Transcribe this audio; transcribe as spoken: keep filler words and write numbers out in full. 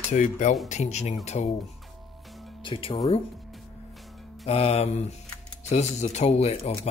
Two belt tensioning tool tutorial. Um, so this is a tool that I've